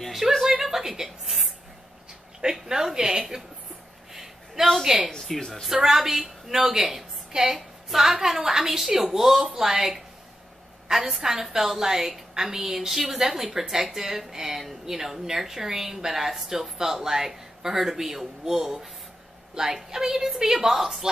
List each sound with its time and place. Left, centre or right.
0.5 s a sound: centre
2.5 s a woman's voice: centre
4.1 s a sound: centre
4.8 s a woman's voice: centre
5.2 s a woman's voice: centre
5.7 s a woman's voice: centre